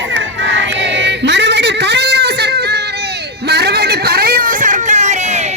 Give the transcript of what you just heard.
മറുപടി പറയൂ സർക്കാരേ. മറുപടി പറയൂ സർക്കാരേ.